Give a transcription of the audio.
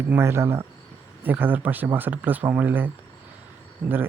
महिलाला 1562 plus form आलेले आहेत. जर.